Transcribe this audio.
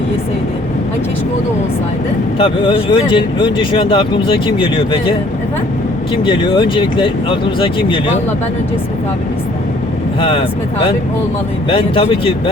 Yeseydi. Ha keşke o da olsaydı. Tabii önce şu anda aklımıza kim geliyor peki? Evet, efendim? Kim geliyor? Öncelikle aklımıza kim geliyor? Valla ben önce İsmet abimi isterdim. Ha, İsmet abim olmalıydı diye Ben tabii ki.